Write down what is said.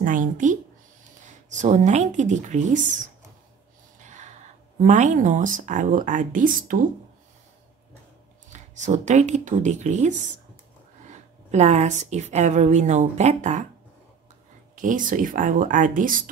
90. So 90 degrees minus, I will add these two. So 32 degrees plus, if ever we know beta, okay, so if I will add these